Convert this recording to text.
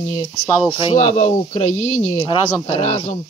Слава Україні! Слава Україні! Разом переможемо. Разом.